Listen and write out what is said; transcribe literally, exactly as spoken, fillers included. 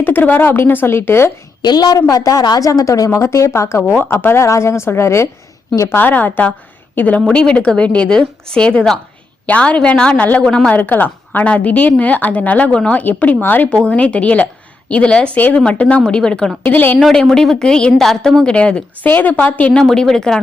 ஏத்துக்குருவாரோ அப்படின்னு சொல்லிட்டு எல்லாரும் பார்த்தா ராஜாங்கத்தோடைய முகத்தையே பார்க்கவோ அப்பதான் ராஜாங்கம் சொல்றாரு, இங்க பாரு ஆத்தா, இதுல முடிவெடுக்க வேண்டியது சேதுதான். யாரு வேணா நல்ல குணமா இருக்கலாம், ஆனா திடீர்னு அந்த நல்ல குணம் எப்படி மாறி போகுதுன்னே தெரியல. இதுல சேது மட்டும்தான் முடிவெடுக்கணும். இதுல என்னுடைய முடிவுக்கு எந்த அர்த்தமும் கிடையாது. சேது பார்த்து என்ன முடிவெடுக்கிறான்.